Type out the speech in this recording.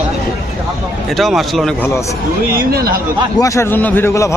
এটাও মার্শাল অনেক ভালো আছে। কুয়াশার জন্য ভিডিওগুলো।